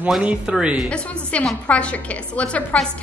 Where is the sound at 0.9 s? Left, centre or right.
Left.